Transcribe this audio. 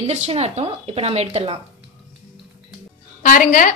வெந்துருச்சுன்னு அர்த்தம். இப்போ நம்ம எடுத்துடலாம். பாருங்க,